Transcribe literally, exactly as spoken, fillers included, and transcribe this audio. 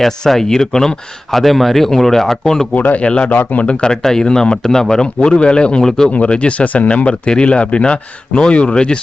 எஸ்ஸாக இருக்கணும். அதே மாதிரி உங்களுடைய அக்கௌண்ட் கூட எல்லா டாக்குமெண்ட்டும் கரெக்டாக இருந்தால் மட்டும்தான் வரும். ஒருவேளை உங்களுக்கு உங்கள் ரெஜிஸ்ட்ரேஷன் நம்பர் தெரியல அப்படின்னா, no your register.